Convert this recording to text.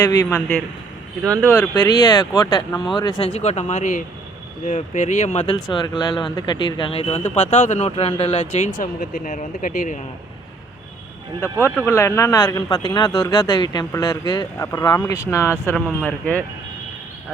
தேவி மந்திர். இது வந்து ஒரு பெரிய கோட்டை, நம்ம ஊர் செஞ்சிக்கோட்டை மாதிரி. இது பெரிய மதில் சுவர்களால் வந்து கட்டியிருக்காங்க. இது வந்து 10வது நூற்றாண்டில் ஜெயின் சமூகத்தினர் வந்து கட்டியிருக்காங்க. இந்த போர்ட்டுக்குள்ளே என்னென்ன இருக்குதுன்னு பார்த்தீங்கன்னா, துர்காதேவி டெம்பிள் இருக்குது, அப்புறம் ராமகிருஷ்ணா ஆசிரமம் இருக்குது.